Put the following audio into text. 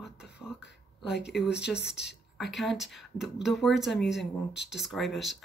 What the fuck? Like, it was just, I can't, the words I'm using won't describe it.